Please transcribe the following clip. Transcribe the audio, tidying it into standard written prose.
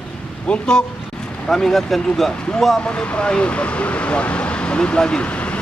Untuk kami ingatkan juga 2 menit terakhir, 2 menit lagi.